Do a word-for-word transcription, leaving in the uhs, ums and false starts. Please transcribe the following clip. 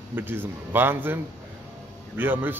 Mit diesem Wahnsinn. Wir müssen